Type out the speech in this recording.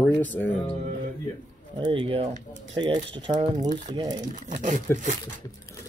End. Yeah. There you go. Take extra turn, lose the game.